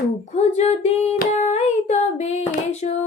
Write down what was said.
দুঃখ যদি নাই তবে এসো।